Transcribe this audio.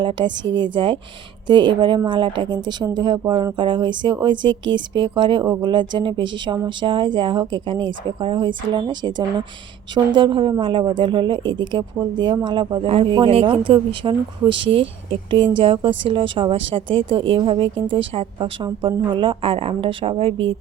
মালাটা ছিঁড়ে যায়। তো এবারে মালাটা কিন্তু সুন্দরভাবে বরণ করা হয়েছে। ওই যে কি স্প্রে করে ওগুলোর জন্য বেশি সমস্যা হয়, যা হোক এখানে স্প্রে করা হয়েছিল না, সেজন্য সুন্দরভাবে মালা বদল হলো। এদিকে ফুল দিয়ে মালা বদল হয়ে গেল। কিন্তু ভীষণ খুশি, একটু এনজয় করছিল সবার সাথে। তো এভাবে কিন্তু সাত পাক সম্পন্ন হলো। আর আমরা সবাই বিয়ে।